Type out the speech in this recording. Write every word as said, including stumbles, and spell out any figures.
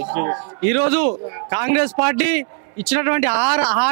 ఈరోజు కాంగ్రెస్ పార్టీ ఇచ్చినటువంటి ఆరు.